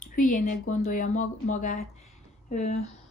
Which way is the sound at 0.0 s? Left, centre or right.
Left.